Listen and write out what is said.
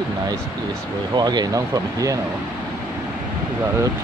Nice place, boy. How I getting down from here now? There's a little